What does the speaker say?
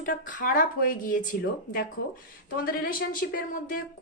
খারাপ হয়ে গিয়েছিল। দেখো, তোমাদের রিলেশনশিপের মধ্যে।